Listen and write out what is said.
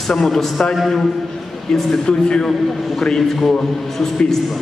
Самодостатню інституцію українського суспільства.